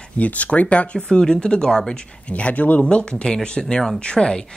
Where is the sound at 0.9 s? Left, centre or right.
Centre; by 2.9 s left.